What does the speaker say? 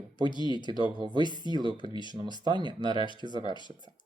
Події, які довго висіли у підвішеному стані, нарешті завершаться.